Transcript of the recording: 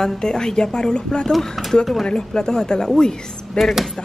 Antes, ay, ya paró los platos. Tuve que poner los platos hasta la... Uy, verga, está.